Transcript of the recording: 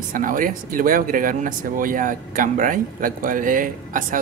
Zanahorias y le voy a agregar una cebolla cambray, la cual he asado